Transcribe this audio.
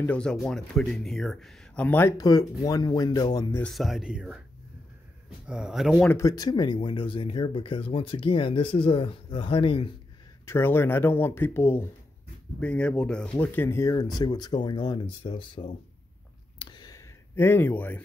Windows I want to put in here. I might put one window on this side here. I don't want to put too many windows in here because, once again, this is a hunting trailer and I don't want people being able to look in here and see what's going on and stuff. So anyway,